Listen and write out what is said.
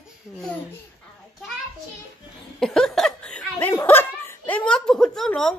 Mej muab pug txuj nuav.